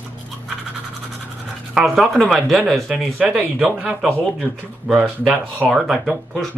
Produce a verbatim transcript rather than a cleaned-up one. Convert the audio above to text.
I was talking to my dentist and he said that you don't have to hold your toothbrush that hard, like don't push